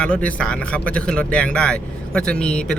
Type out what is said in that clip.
รถโดยสารนะครับ ก็จะขึ้นรถแดงได้ ก็จะมีเป็น